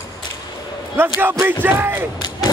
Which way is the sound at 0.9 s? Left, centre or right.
Right.